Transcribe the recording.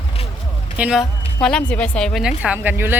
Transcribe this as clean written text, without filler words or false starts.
เห็นบ่หมอลำสิไปใส่เพิ่นยังถามกันอยู่เลย